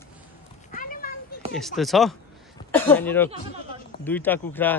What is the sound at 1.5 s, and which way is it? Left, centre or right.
Speech, centre.